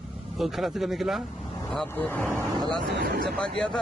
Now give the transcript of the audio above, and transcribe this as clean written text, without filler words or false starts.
तो खलासी का निकला? हाँ, खलासी उसमें चपा गया था।